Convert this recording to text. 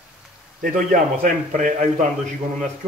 Le togliamo sempre aiutandoci con una schiuma.